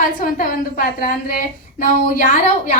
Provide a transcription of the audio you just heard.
ಪಾಲಿಸುವಂತ ಒಂದು ಪಾತ್ರ. ಅಂದ್ರೆ ನಾವು ಯಾರ.